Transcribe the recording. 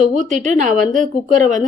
ஊற்றிட்டு நான் வந்து குக்கரை வந்து